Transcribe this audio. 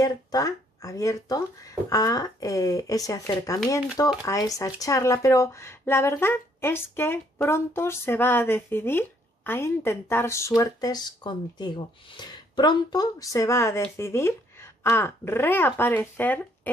Abierto a ese acercamiento, a esa charla, pero la verdad es que pronto se va a decidir a intentar suertes contigo. Pronto se va a decidir a reaparecer.